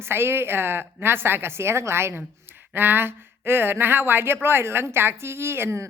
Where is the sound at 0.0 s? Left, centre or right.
Right.